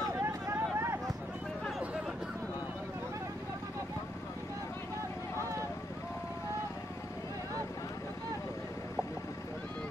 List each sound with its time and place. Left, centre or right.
0.2 s vehicle: right